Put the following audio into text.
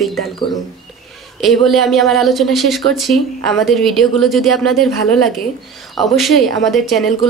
দান করুন। এই বলে আমি আমার আলোচনা শেষ করছি। আমাদের ভিডিওগুলো যদি আপনাদের ভালো লাগে, অবশ্যই আমাদের চ্যানেলগুলো।